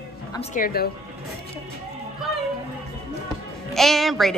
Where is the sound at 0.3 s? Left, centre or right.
Centre.